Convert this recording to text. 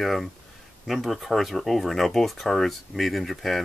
Number of cars were over. Now, both cars made in Japan.